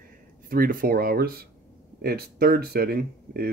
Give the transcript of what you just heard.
3 to 4 hours. Its third setting is